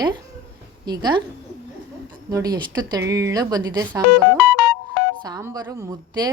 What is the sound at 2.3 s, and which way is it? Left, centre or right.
A woman's voice, centre.